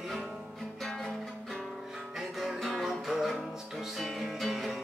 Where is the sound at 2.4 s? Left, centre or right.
Centre.